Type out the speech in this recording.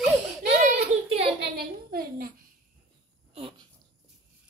Nama Tuhan panjang umur, nah.